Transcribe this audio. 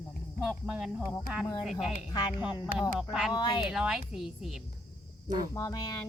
66,000 66,440 บ่แม่น